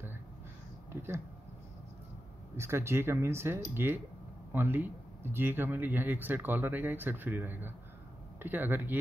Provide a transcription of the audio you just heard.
है, ठीक है। इसका जे का मीन्स है ये ओनली जे का मीन यहाँ एक साइड कॉलर रहेगा, एक साइड फ्री रहेगा, ठीक है। अगर ये।